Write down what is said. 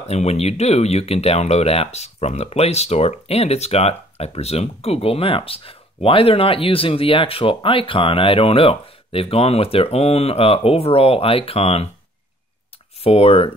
And when you do, you can download apps from the Play Store, and it's got, I presume, Google Maps. Why they're not using the actual icon, I don't know. They've gone with their own overall icon for